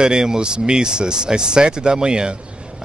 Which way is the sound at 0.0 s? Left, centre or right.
Right.